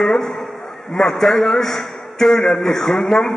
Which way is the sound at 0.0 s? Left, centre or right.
Centre.